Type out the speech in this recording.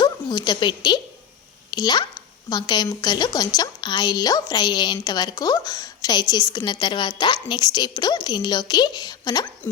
మూత పెట్టి ఇలా వంకాయ ముక్కలు కొంచెం ఆయిల్లో ఫ్రై అయ్యేంత వరకు ఫ్రై చేసుకున్న తర్వాత నెక్స్ట్ ఇప్పుడు దీనిలోకి మనం